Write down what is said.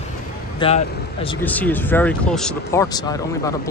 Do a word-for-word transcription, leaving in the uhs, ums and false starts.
That, as you can see, is very close to the park side, only about a